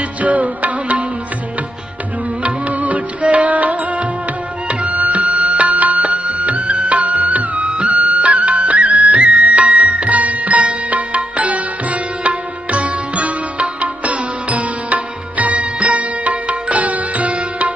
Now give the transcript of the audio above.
जो हमसे रूठ गया।